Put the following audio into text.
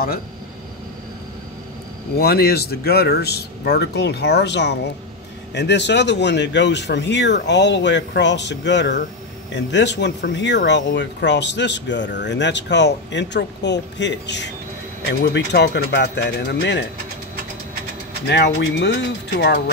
One is the gutters, vertical and horizontal, and this other one that goes from here all the way across the gutter, and this one from here all the way across this gutter, and that's called integral pitch, and we'll be talking about that in a minute. Now we move to our